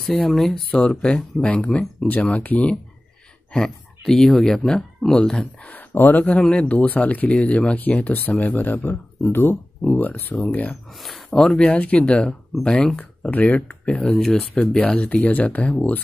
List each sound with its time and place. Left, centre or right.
0.0 s speech: centre
0.7 s speech: centre
3.5 s speech: centre
5.7 s speech: left
11.0 s speech: centre
11.3 s speech: centre
14.1 s speech: centre